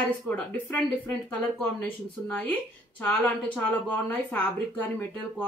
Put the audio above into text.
శారీస్ కూడా different different colour combinations ఉన్నాయి. చాలా అంటే చాలా బాగున్నాయి. ఫ్యాబ్రిక్ కానీ మెటీరియల్.